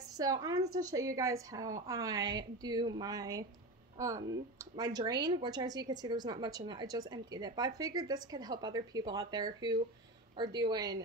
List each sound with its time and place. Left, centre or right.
0.2 s a woman's voice: centre
4.7 s a woman's voice: centre